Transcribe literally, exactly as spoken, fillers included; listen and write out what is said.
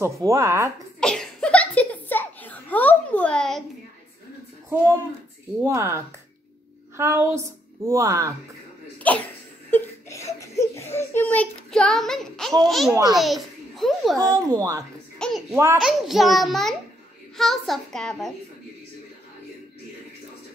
Of work. What is that? Homework. Homework. Housework. You make German and Homework. English. Homework. Homework. In, Work in German, Hausaufgabe.